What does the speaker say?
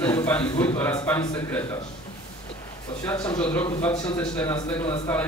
Pani wójt oraz pani sekretarz. Oświadczam, że od roku 2014 na stale.